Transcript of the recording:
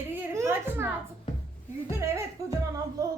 Geri geri kaçma. Büyüdün artık. Büyüdün evet, kocaman abla.